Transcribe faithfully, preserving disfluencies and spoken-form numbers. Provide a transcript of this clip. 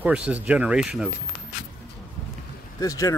Course, this generation of this generation.